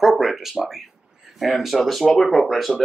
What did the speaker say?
Appropriate this money. And so this is what we appropriate. So.